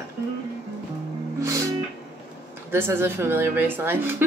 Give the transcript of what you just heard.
This has a familiar bass line.